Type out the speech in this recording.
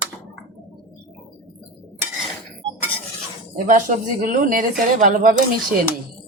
এবার সবজিগুলো নেড়ে চেড়ে ভালোভাবে মিশিয়ে নিই।